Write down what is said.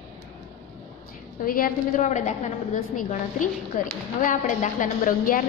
તો વિદ્યાર્થી મિત્રો, આપણે દાખલા નંબર 10ની ગણતરી કરી. હવે આપણે દાખલા નંબર 11.